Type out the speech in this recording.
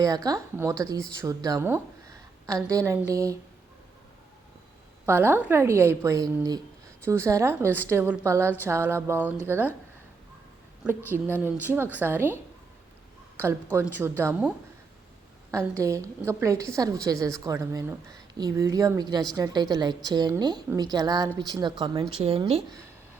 అయిపోయాక మూత తీసి చూద్దాము. అంతేనండి, పలావ్ రెడీ అయిపోయింది. చూసారా, వెజిటేబుల్ పలావ్ చాలా బాగుంది కదా. ఇప్పుడు కింద నుంచి ఒకసారి కలుపుకొని చూద్దాము. అంతే, ఇంకా ప్లేట్కి సర్వ్ చేసేసుకోవడమేను. ఈ వీడియో మీకు నచ్చినట్టయితే లైక్ చేయండి, మీకు ఎలా అనిపించిందో కామెంట్ చేయండి.